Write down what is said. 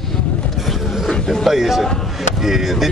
Del paese.